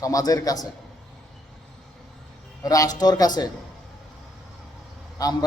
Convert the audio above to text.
সমাজের কাছে, রাষ্ট্রর কাছে আমরা।